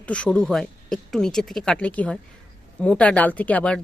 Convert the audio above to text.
একটু সরু হয়, একটু নিচের থেকে কাটলে কি হয়, মোটা ডাল থেকে আবার।